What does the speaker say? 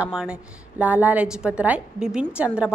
ആണ്? ലാലാ ലജ്പത് റായ്, ബിപിൻ ചന്ദ്ര.